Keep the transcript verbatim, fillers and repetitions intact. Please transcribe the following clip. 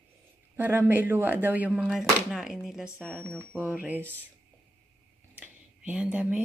Para mailuwa daw yung mga kinain nila sa ano, forest. Ayan, dami.